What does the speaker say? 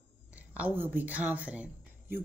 I will be confident. You